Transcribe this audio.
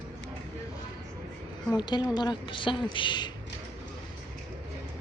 Model olarak güzelmiş.